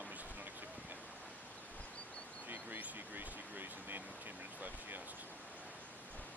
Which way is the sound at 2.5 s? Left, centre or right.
Right.